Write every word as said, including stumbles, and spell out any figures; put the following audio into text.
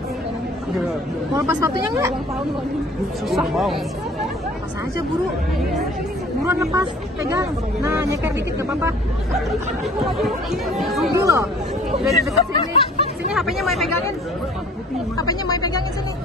Mau lepas sepatunya nggak? Susah. Mau. Lepas aja buru. Buruan lepas, pegang. Nah, nyeker dikit gak apa-apa. Rugi loh. Udah di dekat sini. Sini H P-nya mau pegangin. H P-nya mau pegangin sini.